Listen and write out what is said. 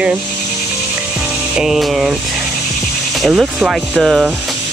And it looks like the